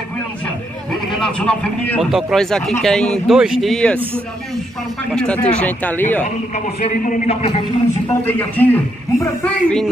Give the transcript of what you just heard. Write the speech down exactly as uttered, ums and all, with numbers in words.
Motocross aqui que é em dois dias. Bastante gente ali, ó. Falando pra você em nome da Prefeitura Municipal de Iati, um prefeito.